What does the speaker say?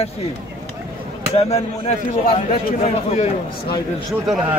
ثمن مناسب وغادي. أخويا يونس، هاي الجودة.